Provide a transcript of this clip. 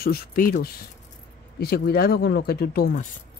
Suspiros. Dice, cuidado con lo que tú tomas.